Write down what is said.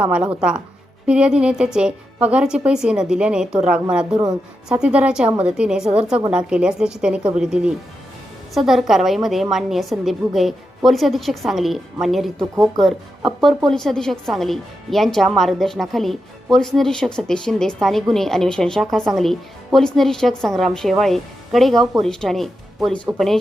कामाला होता. फिर्यादीने त्याचे पगाराचे पैसे न दिल्याने तो राग मनात धरून साथीदाराच्या मदतीने सदरचा गुन्हा केले असल्याची त्यांनी कबुली दिली. सदर कारवाईमध्ये माननीय संदीप घुगे, पोलीस अधीक्षक सांगली, मान्य रितू खोकर, अप्पर पोलीस अधीक्षक सांगली यांच्या मार्गदर्शनाखाली पोलीस निरीक्षक सतीश शिंदे, स्थानिक गुन्हे अन्वेषण शाखा सांगली, पोलीस निरीक्षक संग्राम शेवाळे, कडेगाव पोलीस ठाणे, पोलीस उपनिरीक्षक.